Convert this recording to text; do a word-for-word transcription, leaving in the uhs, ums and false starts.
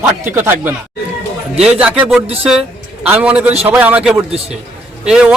পার্থক্য থাকবে না। যে যাকে ভোট দিছে, আমি মনে করি সবাই আমাকে ভোট দিছে। এই।